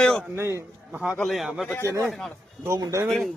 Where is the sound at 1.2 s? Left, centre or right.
Centre.